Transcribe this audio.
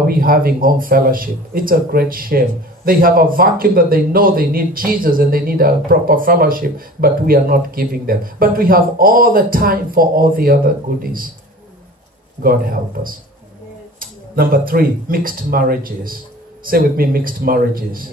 We having home fellowship? It's a great shame. They have a vacuum that they know they need Jesus and they need a proper fellowship, but we are not giving them. But we have all the time for all the other goodies. God help us. Number 3, mixed marriages. Say with me, mixed marriages.